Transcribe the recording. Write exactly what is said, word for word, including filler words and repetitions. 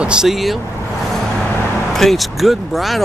And C M. Paint's good and bright.